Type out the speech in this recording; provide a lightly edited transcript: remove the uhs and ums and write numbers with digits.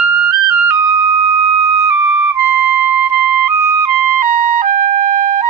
(no speech)